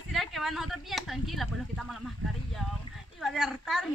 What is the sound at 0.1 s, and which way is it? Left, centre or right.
Speech, centre.